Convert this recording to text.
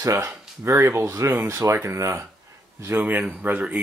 It's a variable zoom, so I can zoom in rather